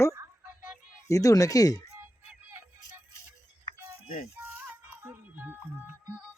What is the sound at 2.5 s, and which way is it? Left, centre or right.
Music, right.